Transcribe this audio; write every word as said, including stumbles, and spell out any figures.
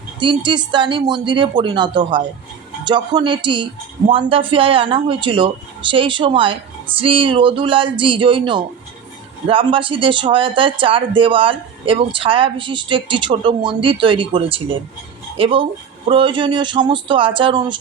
তিনটি স্থানই মন্দিরে পরিণত হয়। যখন এটি মন্দাফিয়ায় আনা হয়েছিল, সেই সময় শ্রী রদুলালজি জৈন গ্রামবাসীদের সহায়তায় চার দেওয়াল এবং ছায়া বিশিষ্ট একটি ছোট মন্দির তৈরি করেছিলেন এবং প্রয়োজনীয় সমস্ত আচার অনুষ্ঠান।